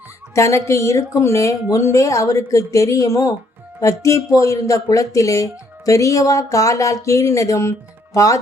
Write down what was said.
தனக்கு இருக்கும்னு முன்பே அவருக்கு தெரியுமோ? வத்தி போயிருந்த குளத்திலே பெரியவா காலால் கீறினதும்.